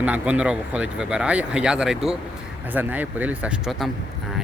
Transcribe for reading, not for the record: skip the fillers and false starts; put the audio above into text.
Вона гонорово ходить, вибирає, а я зараз йду за нею, подивлюся, що там.